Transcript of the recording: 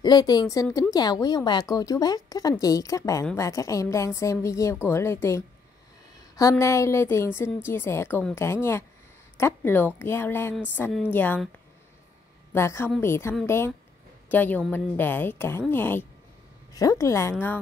Lê Tuyền xin kính chào quý ông bà, cô chú bác, các anh chị, các bạn và các em đang xem video của Lê Tuyền. Hôm nay Lê Tuyền xin chia sẻ cùng cả nhà cách luộc rau lang xanh giòn và không bị thâm đen, cho dù mình để cả ngày, rất là ngon.